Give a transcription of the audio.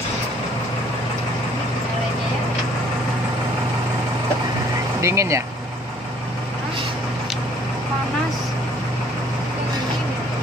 Dingin ya? Panas.